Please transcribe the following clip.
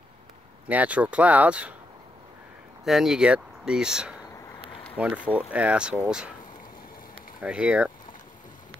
Natural clouds. Then you get these wonderful assholes right here.